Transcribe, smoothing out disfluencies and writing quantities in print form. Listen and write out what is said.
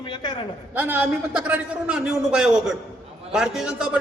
भूमिका काय राहणार आहे? नाही नाही, आम्ही पण तक्रारी करू ना निवडणूक आयोगाकडे. भारतीय जनता पार्टी.